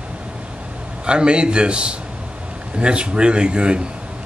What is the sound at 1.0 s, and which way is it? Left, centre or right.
A man's voice, right.